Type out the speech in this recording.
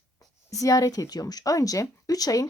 Ziyaret ediyormuş. Önce 3 ayın